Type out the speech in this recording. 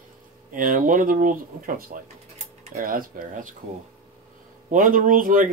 And one of the rules, I'm trying to slide. There, that's better. That's cool. One of the rules and